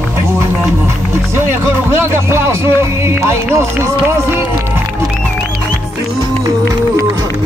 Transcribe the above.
Signori, ancora un grande applauso ai nostri sposi.